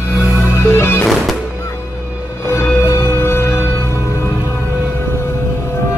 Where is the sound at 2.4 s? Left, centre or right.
Left.